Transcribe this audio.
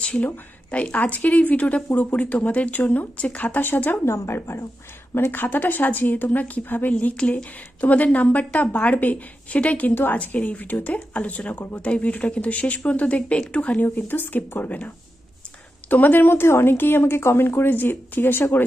ছিল। তাই আজকের এই ভিডিওটা পুরোপুরি তোমাদের জন্য, যে খাতা সাজাও নাম্বার বাড়াও, মানে খাতাটা সাজিয়ে তোমরা কিভাবে লিখলে তোমাদের নাম্বারটা বাড়বে সেটাই কিন্তু আজকের এই ভিডিওতে আলোচনা করব। তাই ভিডিওটা কিন্তু শেষ পর্যন্ত দেখবে, একটুখানিও কিন্তু স্কিপ করবে না। তোমাদের মধ্যে অনেকেই আমাকে কমেন্ট করে জিজ্ঞাসা করে।